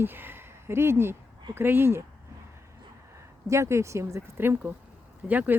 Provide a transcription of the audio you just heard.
Рідній Україні. Дякую всім за підтримку. Дякую.